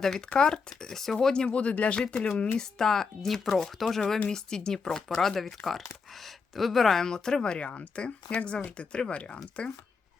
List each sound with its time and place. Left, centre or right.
0.3 s speech: centre